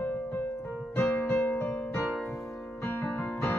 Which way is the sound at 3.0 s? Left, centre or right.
Left.